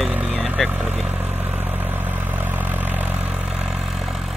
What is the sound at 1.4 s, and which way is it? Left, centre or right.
Vehicle, right.